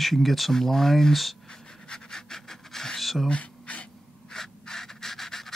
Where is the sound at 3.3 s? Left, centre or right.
Left.